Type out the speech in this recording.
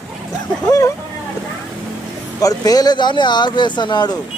వాడు పేలేదాన్ని ఆపేస్తున్నాడు.